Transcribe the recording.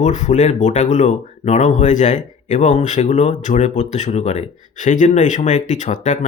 ফুলের বোটাগুলো নরম হয়ে যায় এবং সেগুলো ঝরে পড়তে শুরু করে। সেই জন্য এই সময় একটি ছত্রাক।